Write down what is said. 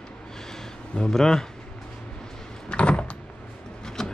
Dobra.